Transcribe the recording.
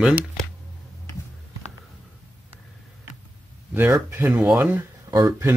There, pin 1, or pin